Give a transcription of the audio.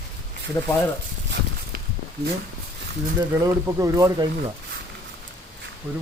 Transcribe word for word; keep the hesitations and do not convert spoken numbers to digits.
പിന്നെ പയറ്, ഇതും ഇതിന്റെ വിളവെടുപ്പൊക്കെ ഒരുപാട് കഴിഞ്ഞതാണ്. ഒരു.